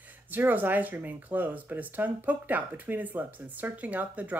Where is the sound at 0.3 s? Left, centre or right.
Right.